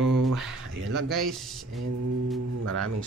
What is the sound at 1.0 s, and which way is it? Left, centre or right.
Speech, centre.